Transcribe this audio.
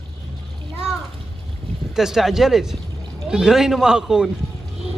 لا. انت استعجلت، تدرين ما اخون.